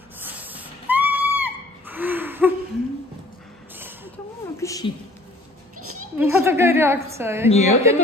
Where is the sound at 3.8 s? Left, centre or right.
Centre.